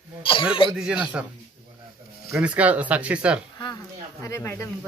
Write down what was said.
मेरे को भी दीजिए ना सर। गणेश का साक्षी सर। हाँ, अरे मैडम।